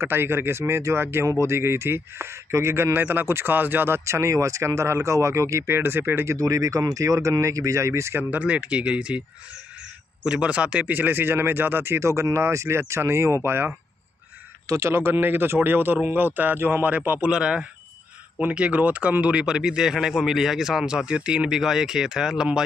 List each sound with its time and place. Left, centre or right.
0.0 s speech: right
4.0 s speech: right
6.3 s speech: right
8.2 s speech: right
10.2 s speech: centre; by 13.7 s right
14.7 s speech: right
17.3 s speech: centre